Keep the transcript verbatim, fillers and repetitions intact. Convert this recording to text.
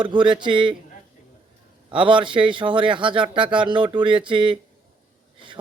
ঘুরেছি, আবার সেই শহরে হাজার টাকার নোট উড়িয়েছি।